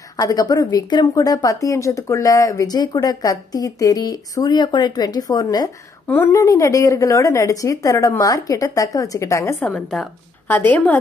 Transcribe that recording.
அதுக்கப்புறம் விக்ரம் கூட 10 என்றதுக்குள்ள, விஜய் கூட கத்தி, தெரி, சூர்யா கூட 24ன்னு முன்னணி நடிகர்களோட நடிச்சு தன்னோட மார்க்கெட்டை தக்க வச்சுக்கிட்டாங்க சமந்தா. அதே மாதிரி.